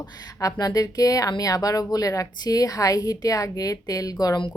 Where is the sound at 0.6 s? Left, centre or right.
Left.